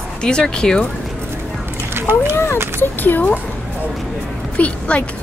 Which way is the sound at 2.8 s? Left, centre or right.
Left.